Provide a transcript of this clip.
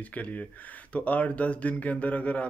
के लिए। तो 8-10 दिन के अंदर अगर आप।